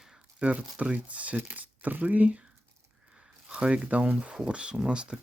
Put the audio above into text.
R33 High Downforce. У нас.